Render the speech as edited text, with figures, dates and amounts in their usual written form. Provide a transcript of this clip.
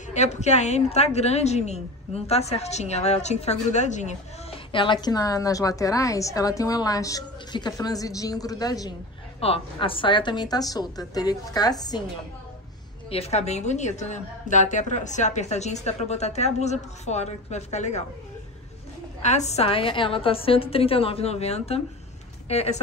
É porque a M tá grande em mim, não tá certinha, ela tinha que ficar grudadinha. Ela aqui nas laterais, ela tem um elástico que fica franzidinho, grudadinho. Ó, a saia também tá solta, teria que ficar assim, ó. Ia ficar bem bonito, né? Dá até pra, se apertadinho, dá pra botar até a blusa por fora, que vai ficar legal. A saia, ela tá R$ 139,90. Essa